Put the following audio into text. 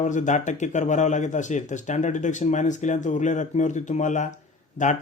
जर 10% कर भरावा लागत असेल, तर standard deduction minus केल्यानंतर उरलेल्या रकमेवरती तुम्हाला 10.